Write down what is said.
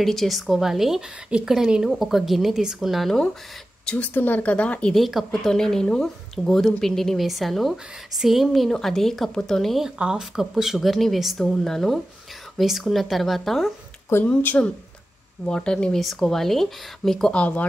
Ready చేసుకోవాలి. ఇక్కడ నేను ఒక గిన్నె తీసుకున్నాను. చూస్తున్నారు కదా, ఇదే కప్పుతోనే నేను గోధుమ పిండిని వేశాను. సేమ్ నేను అదే కప్పుతోనే హాఫ్ కప్పు షుగర్ని వేస్తూ ఉన్నాను. వేసుకున్న తర్వాత కొంచెం వాటర్ని వేసుకోవాలి. మీకు ఆ